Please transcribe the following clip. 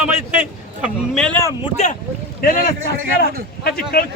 माहित नाही. मेल्या मुर्द्या दिलेल्या शासनाला त्याची कळकळ.